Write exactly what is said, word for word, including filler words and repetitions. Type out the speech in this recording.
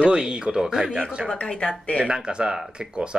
ごいいいことが書いてあるじゃん。うん、いいことが書いてあって。で、なんかさ、結構さ。